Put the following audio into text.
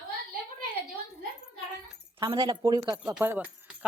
थांब, पोळी.